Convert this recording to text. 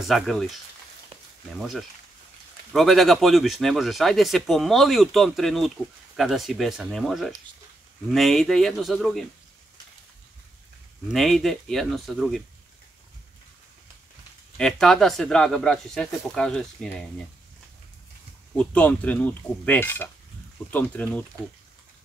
Zagrliš. Ne možeš. Probaj da ga poljubiš, ne možeš. Ajde se pomoli u tom trenutku kada si besan, ne možeš. Ne ide jedno sa drugim. Ne ide jedno sa drugim. E tada se, draga braćo i sestre, pokazuje smirenje. U tom trenutku besa, u tom trenutku.